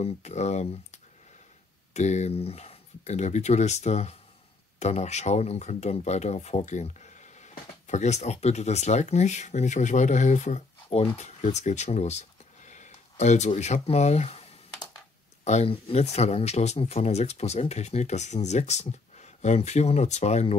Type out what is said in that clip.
Und in der Videoliste danach schauen und könnt dann weiter vorgehen. Vergesst auch bitte das Like nicht, wenn ich euch weiterhelfe. Und jetzt geht's schon los. Also, ich habe mal ein Netzteil angeschlossen von der 6 plus N Technik. Das ist ein 402